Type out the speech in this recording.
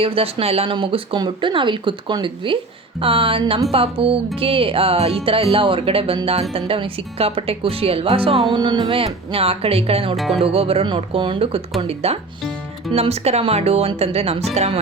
ದೇವ್ರ ದರ್ಶನ ಎಲ್ಲನೂ ಮುಗಿಸ್ಕೊಂಬಿಟ್ಟು ನಾವಿಲ್ಲಿ ಕುತ್ಕೊಂಡಿದ್ವಿ. ನಮ್ಮ ಪಾಪುಗೆ ಈ ಥರ ಎಲ್ಲ ಹೊರ್ಗಡೆ ಬಂದ ಅಂತಂದರೆ ಅವನಿಗೆ ಸಿಕ್ಕಾಪಟ್ಟೆ ಖುಷಿ ಅಲ್ವಾ. ಸೊ ಅವನೂ ಆ ಕಡೆ ಈ ಕಡೆ ನೋಡ್ಕೊಂಡು ಹೋಗೋ ಬರೋ ನೋಡಿಕೊಂಡು ಕುತ್ಕೊಂಡಿದ್ದ. ನಮಸ್ಕಾರ ಮಾಡು ಅಂತಂದರೆ ನಮಸ್ಕಾರ.